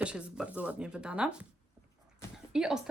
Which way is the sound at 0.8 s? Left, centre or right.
Right.